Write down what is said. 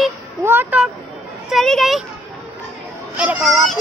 वो तो चली गई। ये देखो।